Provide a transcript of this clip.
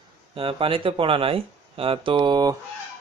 পানিতে পড়া নাই। তো।